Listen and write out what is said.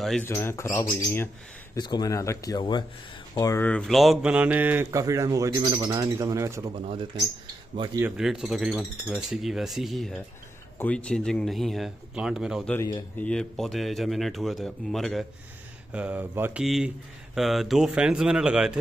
Eyes जो हैं ख़राब हुई हुई हैं, इसको मैंने अलग किया हुआ है। और व्लॉग बनाने काफ़ी टाइम हो गई थी, मैंने बनाया नहीं था, मैंने कहा चलो बना देते हैं। बाकी अपडेट तो तकरीबन वैसी की वैसी ही है, कोई चेंजिंग नहीं है। प्लांट मेरा उधर ही है, ये पौधे जर्मिनेट हुए थे मर गए। बाकी दो फैंस मैंने लगाए थे।